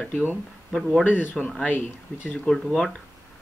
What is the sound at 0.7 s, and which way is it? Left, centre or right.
Speech, centre.